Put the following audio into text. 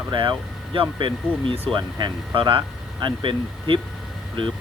แล้ว ย่อมเป็นผู้มีส่วนแห่งพละอันเป็นทิพย์หรือ